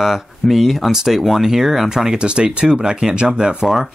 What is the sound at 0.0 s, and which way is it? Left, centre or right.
Speech, centre.